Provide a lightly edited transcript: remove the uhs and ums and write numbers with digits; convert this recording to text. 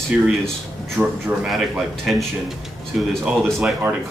Serious, dramatic, like, tension to this, oh, this lighthearted.